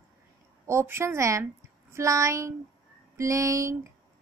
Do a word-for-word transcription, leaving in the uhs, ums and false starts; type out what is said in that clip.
Options हैं flying, playing.